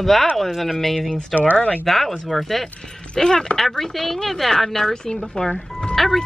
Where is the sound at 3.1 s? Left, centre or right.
Left.